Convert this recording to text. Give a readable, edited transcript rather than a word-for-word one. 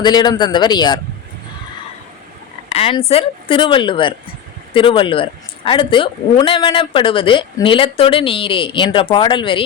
முதலிடம் தந்தவர் யார்? ஆன்சர் திருவள்ளுவர். திருவள்ளுவர். அடுத்து உணவெனப்படுவது நிலத்தொடு நீரே என்ற பாடல் வரி.